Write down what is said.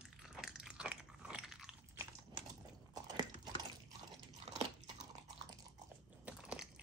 (no speech)